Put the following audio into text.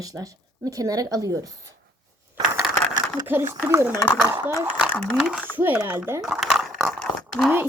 Bunu kenara alıyoruz. Şimdi karıştırıyorum arkadaşlar. Büyük şu herhalde. Büyüğü.